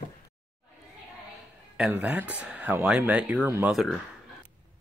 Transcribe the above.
And that's how I met your mother.